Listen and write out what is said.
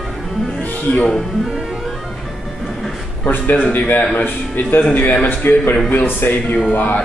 Heal. Of course, it doesn't do that much. It doesn't do that much good, but it will save you a lot.